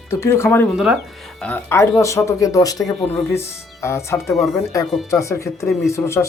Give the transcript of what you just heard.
তো প্রিয় খামারি বন্ধুরা, আড় মাছ শতকে 10 থেকে 15 পিস ছাড়তে পারবেন একক চাষের ক্ষেত্রে। মিশ্র চাষ।